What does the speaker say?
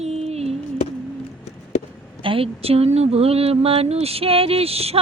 একজন ভুল মানুষের।